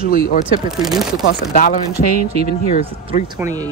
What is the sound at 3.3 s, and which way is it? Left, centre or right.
Speech, centre.